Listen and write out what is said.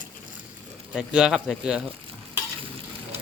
ใส่เกลือครับ ใส่เกลือครับ